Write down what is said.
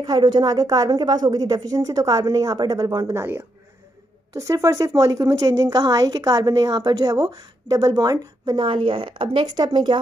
Hydrogen आ गया, carbon के पास हो गई थी डेफिशिएंसी, तो कार्बन ने यहाँ पर डबल बॉन्ड बना लिया। तो सिर्फ और सिर्फ मॉलिक्यूल में चेंजिंग कहाँ आई कि कार्बन ने यहाँ पर जो है वो डबल बॉन्ड बना लिया है। अब नेक्स्ट स्टेप में क्या